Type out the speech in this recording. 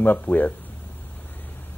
Up with.